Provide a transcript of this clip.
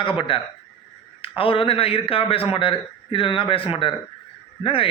ஆக்கப்பட்டார். அவர் வந்து என்ன இருக்கா பேச மாட்டார், இல்லைன்னா பேச மாட்டார். என்னங்க?